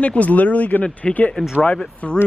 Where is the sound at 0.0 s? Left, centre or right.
Left.